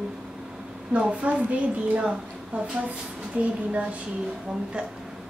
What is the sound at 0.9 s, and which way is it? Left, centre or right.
A woman's voice, right.